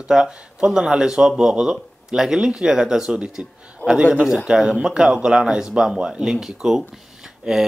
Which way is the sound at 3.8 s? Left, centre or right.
Left.